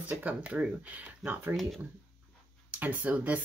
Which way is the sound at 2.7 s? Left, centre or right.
Right.